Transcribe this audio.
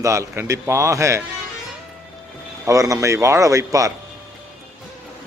கண்டிப்பாக அவர் நம்மை வாழ வைப்பார்.